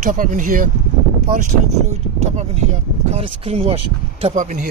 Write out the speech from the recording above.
Top up in here. Power steering fluid, top up in here. Car screen wash, top up in here.